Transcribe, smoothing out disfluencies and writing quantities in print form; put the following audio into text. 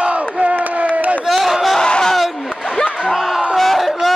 Lehmann!